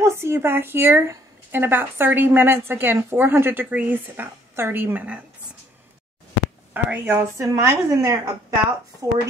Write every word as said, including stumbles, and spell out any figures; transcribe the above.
We'll see you back here in about thirty minutes. Again, four hundred degrees, about thirty minutes. All right, y'all, so mine was in there about forty.